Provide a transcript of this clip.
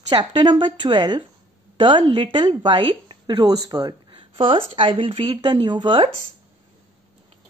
Chapter number 12, The Little White Rosebud. First, I will read the new words.